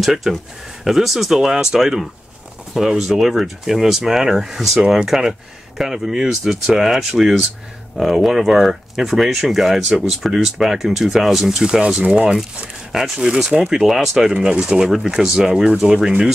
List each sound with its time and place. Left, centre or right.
0.0 s speech: centre; by 12.4 s right
12.9 s speech: centre